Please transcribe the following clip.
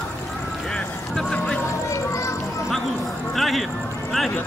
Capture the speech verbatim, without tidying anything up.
Yes. Step, step, right. Bagus. Terakhir. Terakhir.